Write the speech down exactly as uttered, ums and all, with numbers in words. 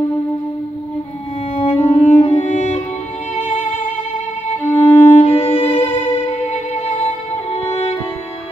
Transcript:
(no speech)